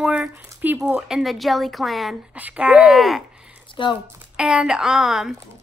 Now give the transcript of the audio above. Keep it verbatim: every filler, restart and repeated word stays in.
More people in the Jelly Clan. Let's go. And um.